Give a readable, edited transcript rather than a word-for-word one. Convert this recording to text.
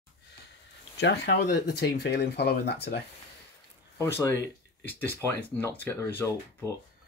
Jack, how are the team feeling following that today? Obviously, it's disappointing not to get the result, but